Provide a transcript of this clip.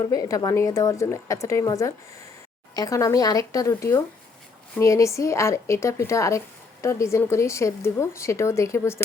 করবে এটা বানিয়ে দেওয়ার জন্য, এতটাই মজার। এখন আমি আরেকটা রুটিও নিয়ে নিছি, আর এটা পিঠা আরেকটা ডিজাইন করে শেপ দিব, সেটাও দেখে বুঝতে।